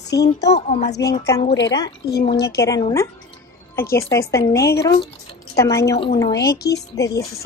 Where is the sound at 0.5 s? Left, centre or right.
Left.